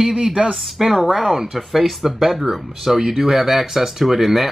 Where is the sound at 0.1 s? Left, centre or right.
Right.